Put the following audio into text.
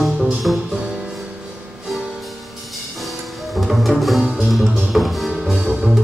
(no speech)